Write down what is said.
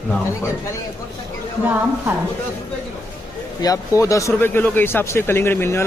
रामफल। रामफल। ये आपको 10 रुपये किलो के हिसाब से कलिंगड़ मिलने वाला।